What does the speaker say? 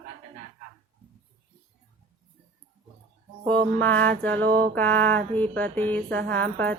Brahmā ca lokādhipatī sahampati